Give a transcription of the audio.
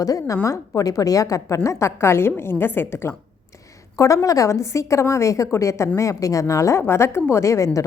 நம்ம பொடி பொடியாக கட் பண்ண தக்காளியும் இங்கே சேர்த்துக்கலாம். குடமிளகா வந்து சீக்கிரமாக வேகக்கூடிய தன்மை அப்படிங்கிறதுனால வதக்கும் போதே வெந்துடும்.